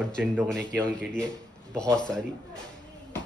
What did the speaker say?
और जिन लोगों ने किया उनके लिए बहुत सारी।